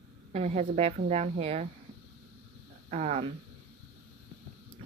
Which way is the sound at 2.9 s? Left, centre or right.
Right.